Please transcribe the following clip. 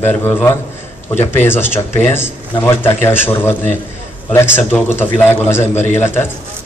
Emberből van, hogy a pénz az csak pénz, nem hagyták elsorvadni a legszebb dolgot a világon, az emberi életet.